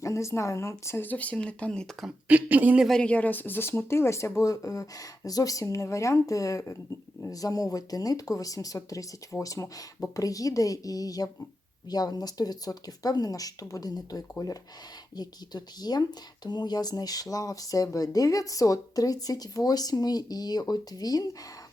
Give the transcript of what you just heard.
Не знаю, ну це зовсім не та нитка. І не варіант, я засмутилася, бо зовсім не варіант замовити нитку 838, бо приїде, і я на 100% впевнена, що то буде не той колір, який тут є. Тому я знайшла в себе 938, і от він.